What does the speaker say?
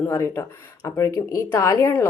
എന്ന് പറയും കേട്ടോ. അപ്പോഴേക്കും ഈ താലിയാണല്ലോ.